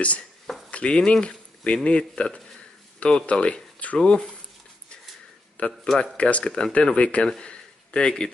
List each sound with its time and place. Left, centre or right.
0.7 s speech: left
5.6 s speech: left